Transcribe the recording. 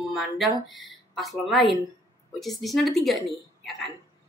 Memandang paslon lain, which is di sini ada tiga nih, ya kan?